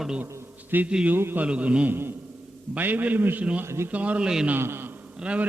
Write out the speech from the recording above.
స్థితియు కలుగును. Bible machine అధికారులైన reverend.